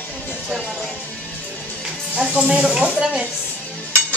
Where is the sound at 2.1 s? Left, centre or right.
Centre.